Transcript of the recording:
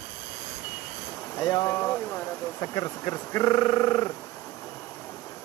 Ayo, seger, seger, seger.